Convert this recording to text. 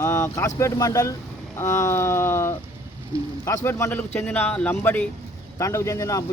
కాసిపేట మండల్కు చెందిన లంబడి తండకు చెందిన.